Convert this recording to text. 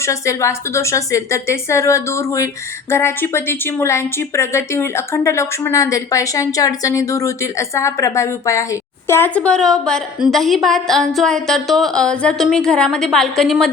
असेल, वास्तुदोष असेल तर ते सर्व दूर होईल. घराची, पतीची, मुलांची प्रगती होईल. अखंड लक्ष्मी नांदेल, पैशांच्या अडचणी दूर होतील. असा हा प्रभावी उपाय आहे. त्याचबरोबर दही भात जो आहे तर तो जर तुम्ही घरामध्ये बाल्कनीमध्ये.